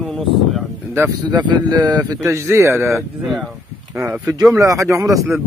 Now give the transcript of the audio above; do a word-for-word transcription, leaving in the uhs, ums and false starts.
ونص يعني. ده في ده في ال- في التجزئة ده. التجزئة. آه، في الجملة يا حاج محمود أصل.